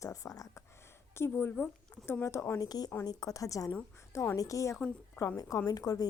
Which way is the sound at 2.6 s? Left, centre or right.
Left.